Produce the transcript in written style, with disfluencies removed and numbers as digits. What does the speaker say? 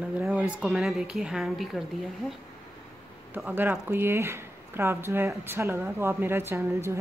लग रहा है। और इसको मैंने देखिए हैंग भी कर दिया है। तो अगर आपको ये क्राफ्ट जो है अच्छा लगा तो आप मेरा चैनल जो है।